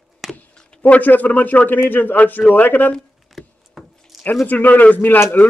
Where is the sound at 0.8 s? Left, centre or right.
Left.